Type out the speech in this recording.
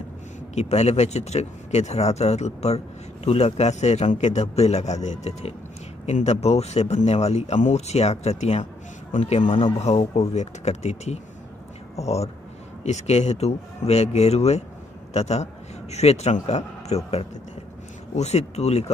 कि पहले वह चित्र के धरातल पर तूलिका से रंग के धब्बे लगा देते थे। इन धब्बों से बनने वाली अमूर्त सी आकृतियाँ उनके मनोभावों को व्यक्त करती थी और इसके हेतु वे गेरुए तथा श्वेत रंग का प्रयोग करते थे। उसी तूलिका।